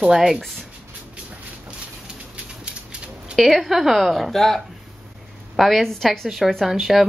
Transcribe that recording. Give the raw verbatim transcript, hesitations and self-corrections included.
Legs. Ew. Like that. Bobby has his Texas shorts on. Show.